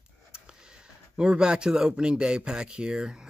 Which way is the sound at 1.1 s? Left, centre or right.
Centre.